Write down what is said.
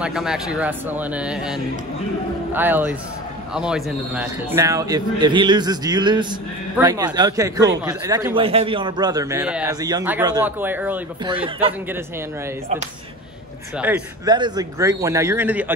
Like I'm actually wrestling it, and I'm always into the matches. Now, if he loses, do you lose? Pretty much. Okay, cool. Because that can weigh heavy on a brother, man. Yeah. As a younger brother. I gotta walk away early before he doesn't get his hand raised. It sucks. Hey, that is a great one. Now, you're into the